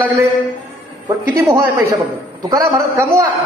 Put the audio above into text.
लागले. पण किती मोह आहे पैशाबद्दल. तुकाराम महाराज कमवा.